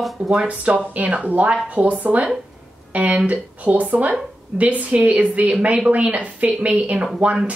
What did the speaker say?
Won't Stop in Light Porcelain and Porcelain. This here is the Maybelline Fit Me in 1.